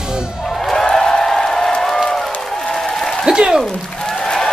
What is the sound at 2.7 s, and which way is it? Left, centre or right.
Applause, centre.